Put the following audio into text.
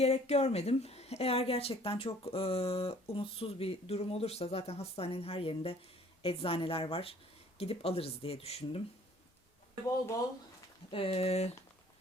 Gerek görmedim. Eğer gerçekten çok umutsuz bir durum olursa zaten hastanenin her yerinde eczaneler var. Gidip alırız diye düşündüm. Bol bol.